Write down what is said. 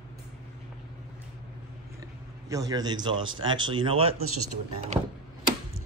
You'll hear the exhaust. Actually, you know what? Let's just do it now.